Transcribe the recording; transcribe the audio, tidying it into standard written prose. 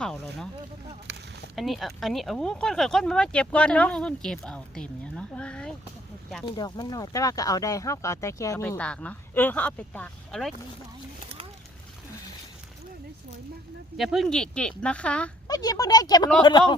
เข้าแล้วเนาะ อันนี้โอ้คนเคยคนมาเจ็บก่อนเนาะ คนเก็บเอาเต็มอยู่เนาะ ว้ายจักนี่ดอกมันหน่อยแต่ว่าก็เอาได้เฮาก็เอาแต่แค่ เอาไป นี้ ตากเนาะ เออเฮาเอาไปตากเอาเลย อย่าเพิ่งหยิบเก็บนะคะ ไม่เจ็บบ่ได้เก็บ รอกล้อง